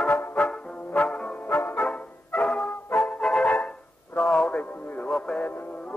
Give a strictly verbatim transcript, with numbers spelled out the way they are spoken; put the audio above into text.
เราได้ชื่อว่าเป็น